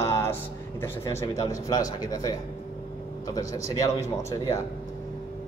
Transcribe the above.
Las intersecciones evitables en Flash, aquí DC. Entonces sería lo mismo, sería.